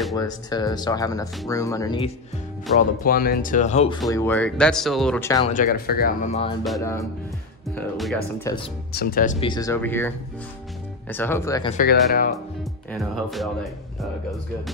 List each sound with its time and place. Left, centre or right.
0.2 s speech: centre
3.0 s speech: left
4.1 s speech: centre
5.5 s speech: left
6.6 s speech: centre
8.9 s speech: left; by 11.7 s centre
11.7 s speech: left
12.9 s speech: centre